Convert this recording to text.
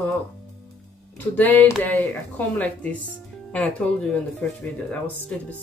So today I come like this, and I told you in the first video that I was a little bit.